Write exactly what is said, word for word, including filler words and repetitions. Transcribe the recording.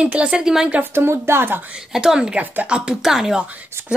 La serie di Minecraft moddata, la Thaumcraft, a puttane va, scusate.